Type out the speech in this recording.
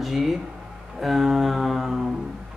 De